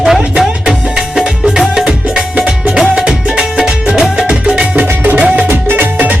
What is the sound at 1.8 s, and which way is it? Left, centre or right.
Music, right.